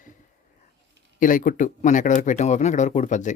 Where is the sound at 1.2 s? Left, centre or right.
Left.